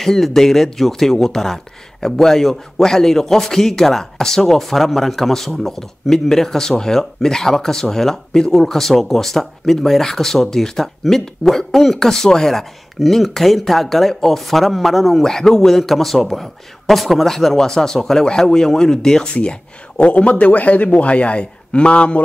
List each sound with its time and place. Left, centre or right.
0.0 s speech: centre
15.2 s speech: centre
20.0 s a man's voice: left